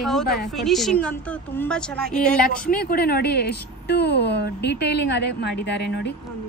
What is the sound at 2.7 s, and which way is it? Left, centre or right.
A woman's voice, left.